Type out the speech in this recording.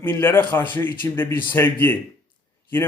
Müminlere karşı içimde bir sevgi. Yine.